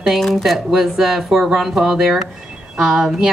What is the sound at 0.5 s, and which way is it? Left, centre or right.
A woman's voice, centre.